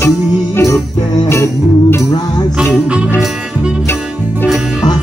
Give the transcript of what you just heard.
See a bad moon rising. I